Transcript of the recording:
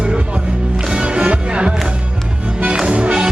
ทุกคน งดงามมากครับ